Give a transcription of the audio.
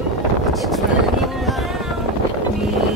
It's turning around.